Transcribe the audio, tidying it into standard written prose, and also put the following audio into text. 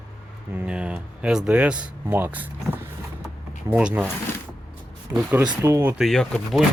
SDS Max. Можна використовувати як отбойник.